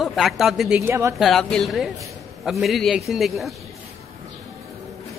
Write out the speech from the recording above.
Pack तो आपने देख लिया, बहुत ख़राब खेल रहे हैं। अब मेरी रिएक्शन देखना।